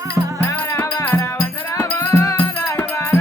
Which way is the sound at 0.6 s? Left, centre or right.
Left.